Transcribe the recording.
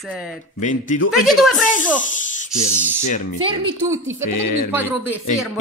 7. 22. 22 preso! Fermi, fermi. Fermi tutti. Aspetta che mi inquadro bene. Fermo.